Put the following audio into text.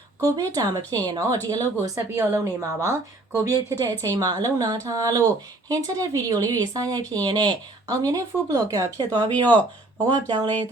ကိုဗစ်တာမဖြစ်ရင်တော့ဒီအလုပ်ကိုဆက်ပြီးတော့လုပ်နေမှာပါ။ကိုဗစ်ဖြစ်တဲ့အချိန်မှာအလုပ်နာထားလို့ဟင်းချက်တဲ့ဗီဒီယိုလေးတွေစရိုက်ဖြစ်ရင်နဲ့အောင်မြင်တဲ့ food blogger ဖြစ်သွားပြီးတော့ဘဝပြောင်းလဲ